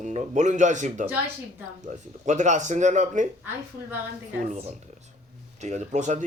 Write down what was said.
বলুন জয় শিবধাম। জয় শিবধাম। জয় শিবধাম। কোথা থেকে আসছেন জানো আপনি? আমি ফুলবাগান থেকে। ফুলবাগান থেকে। ঠিক আছে, প্রসাদ।